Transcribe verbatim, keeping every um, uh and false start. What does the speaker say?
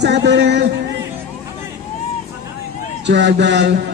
साथ दे रहे हैं। चार बॉल।